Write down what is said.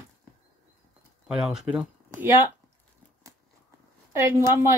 Ein paar Jahre später? Ja. Irgendwann mal.